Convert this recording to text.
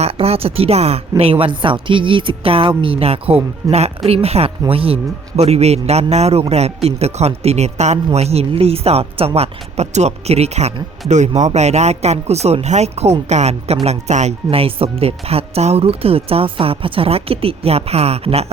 ราชธิดา ในวันเสาร์ที่ 29 มีนาคม ณ ริมหาดหัวหิน บริเวณด้านหน้าโรงแรมอินเตอร์คอนติเนนตัลหัวหินรีสอร์ทจังหวัดประจวบคีรีขันธ์ โดยมอบรายได้การกุศลให้โครงการกำลังใจในสมเด็จพระเจ้าลูกเธอเจ้าฟ้าพัชรกิติยาภา ณ